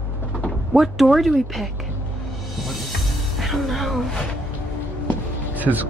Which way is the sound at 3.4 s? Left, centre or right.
Centre.